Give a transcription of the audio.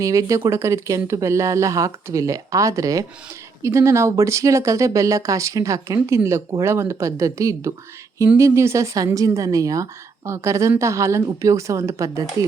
ನೈವೇದ್ಯ ಕೊಡಕರಿದ್ಕೆ ಅಂತೂ ಬೆಲ್ಲ ಎಲ್ಲ ಹಾಕ್ತ್ವಿಲ್ಲೆ. ಆದರೆ ಇದನ್ನು ನಾವು ಬಡಿಸ್ಕೊಳಕ್ಕಾದ್ರೆ ಬೆಲ್ಲ ಕಾಸ್ಕೊಂಡು ಹಾಕ್ಕೊಂಡು ತಿನ್ಲಕ್ಕು ಹೊಳ ಒಂದು ಪದ್ಧತಿ ಇದ್ದು. ಹಿಂದಿನ ದಿವಸ ಸಂಜಿಂದನೆಯ ಕರೆದಂಥ ಹಾಲನ್ನು ಉಪಯೋಗಿಸೋ ಒಂದು ಪದ್ಧತಿ.